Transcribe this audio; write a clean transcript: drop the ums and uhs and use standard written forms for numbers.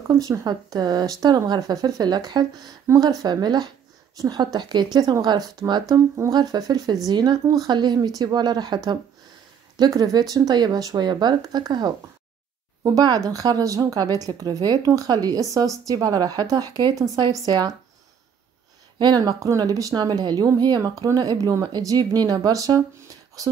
باش نحط شطر مغرفه فلفل اكحل، مغرفه ملح، باش نحط حكاية 3 مغارف طماطم ومغرفه فلفل زينة ونخليهم يطيبوا على راحتهم. الكروفيت نطيبها شوية برك اكا هو، وبعد نخرجهم كعبات الكروفيت ونخلي الصوص تطيب على راحتها حكاية نصيف ساعة. أنا المقرونه اللي باش نعملها اليوم هي مقرونة ابلومه، تجي بنينه برشا.